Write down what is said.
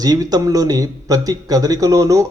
జీవితంలోని ప్రతి కదలికలోనూ.